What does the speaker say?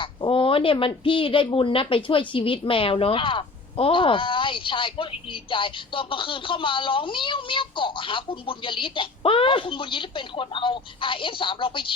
โอ้เนี่ยมันพี่ได้บุญนะไปช่วยชีวิตแมวเนาะ ค่ะ โอ้ ใช่ใช่ก็เลยดีใจ ตอนกลางคืนเข้ามาร้องเมี้ยวเมี้ยวเกาะหาคุณบุญยฤทธิ์เนี่ย ว้า เพราะคุณบุญยฤทธิ์เป็นคนเอา RS3 เราไป